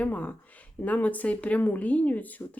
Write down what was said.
Пряма. І нам оцей пряму лінію цю.